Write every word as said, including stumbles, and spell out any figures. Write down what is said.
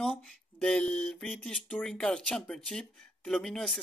Del British Touring Car Championship de los mil novecientos.